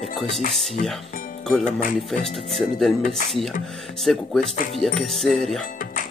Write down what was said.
E così sia, con la manifestazione del Messia, seguo questa via che è seria.